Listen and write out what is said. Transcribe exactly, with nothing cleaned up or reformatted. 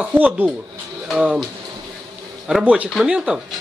По ходу э, рабочих моментов.